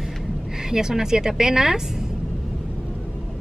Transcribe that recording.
Ya son las 7 apenas.